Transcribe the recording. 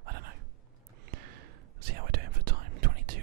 I don't know. See how we're doing for time. 22.